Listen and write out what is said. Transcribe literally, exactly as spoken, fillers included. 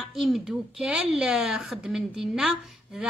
إمدوكال خدمن دينا.